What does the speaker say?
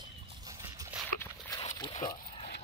What the?